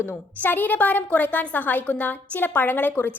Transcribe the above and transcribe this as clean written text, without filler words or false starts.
ശരീരഭാരം കുറയ്ക്കാൻ സഹായിക്കുന്ന ചില പഴങ്ങളെക്കുറിച്ച്.